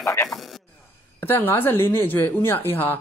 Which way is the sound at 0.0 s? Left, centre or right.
Left.